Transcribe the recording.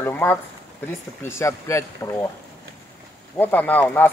Lumax 355 Pro. Вот она у нас.